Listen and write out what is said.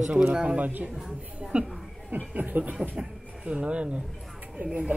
So wala pang budget. Ito na yan eh.